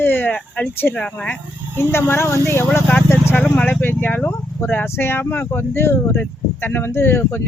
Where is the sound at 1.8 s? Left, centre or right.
Left.